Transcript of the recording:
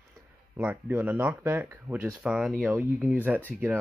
Like doing a knockback, which is fine. You know, you can use that to get